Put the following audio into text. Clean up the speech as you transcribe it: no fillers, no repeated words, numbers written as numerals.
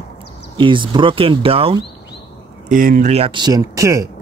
is broken down in reaction K.